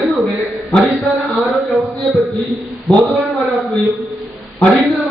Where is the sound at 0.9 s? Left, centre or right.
Centre.